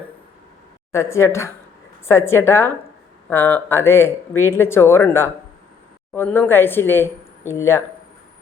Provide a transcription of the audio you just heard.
സച്ചിയേട്ടാ, സച്ചിയേട്ടാ. ആ അതെ, വീട്ടിൽ ചോറുണ്ടോ? ഒന്നും കഴിച്ചില്ലേ? ഇല്ല.